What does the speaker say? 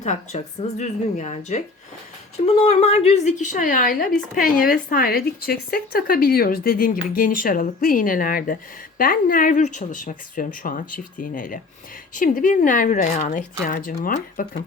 Takacaksınız. Düzgün gelecek. Şimdi bu normal düz dikiş ayağıyla biz penye vesaire dikeceksek takabiliyoruz. Dediğim gibi geniş aralıklı iğnelerde. Ben nervür çalışmak istiyorum şu an çift iğneyle. Şimdi bir nervür ayağına ihtiyacım var. Bakın.